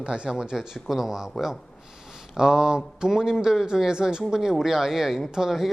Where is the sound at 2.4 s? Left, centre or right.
Centre.